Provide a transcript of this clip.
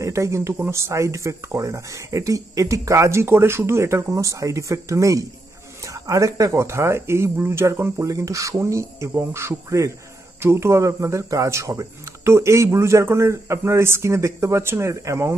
এটাই কিন্তু কোনো সাইড ইফেক্ট করে না, এটি কাজই করে শুধু, এটার কোনো সাইড ইফেক্ট নেই। আরেকটা কথা, এই ব্লু জারকন পড়লে কিন্তু শনি এবং শুক্রের যৌথভাবে আপনাদের কাজ হবে। তো এই ব্লু জারকনের আপনারা স্ক্রিনে দেখতে পাচ্ছেন এর অ্যামাউন্ট।